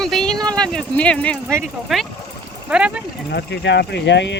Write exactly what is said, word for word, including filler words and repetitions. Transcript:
તો ઈ ન લાગે કે મેં ને ભરી કઈ બરાબર ને? નથી તો આપણી જઈએ.